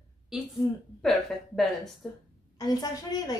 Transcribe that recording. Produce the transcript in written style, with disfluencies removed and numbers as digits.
It's perfect, balanced. And it's actually like.